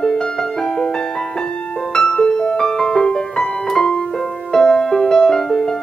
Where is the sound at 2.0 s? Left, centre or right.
Left.